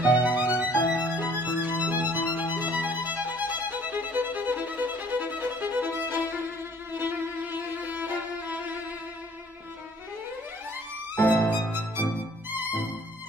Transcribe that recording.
(no speech)